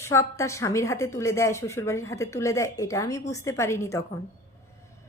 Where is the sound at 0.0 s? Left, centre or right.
Centre.